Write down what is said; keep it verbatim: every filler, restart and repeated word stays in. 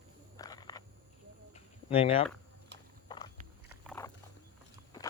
หนึ่งนะครับ